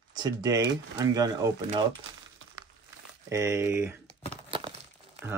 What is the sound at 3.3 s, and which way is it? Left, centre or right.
Speech, centre.